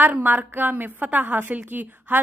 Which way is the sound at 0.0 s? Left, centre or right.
Right.